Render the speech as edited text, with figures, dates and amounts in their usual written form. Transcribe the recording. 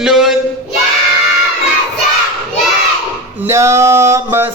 നാമ.